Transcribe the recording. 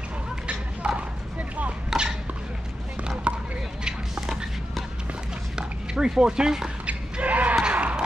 Good call. 3-4-2.